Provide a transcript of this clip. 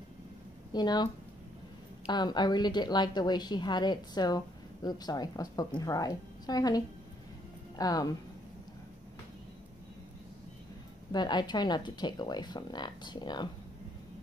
You know, I really did like the way she had it. So, oops, sorry, I was poking her eye. Sorry, honey. But I try not to take away from that, you know.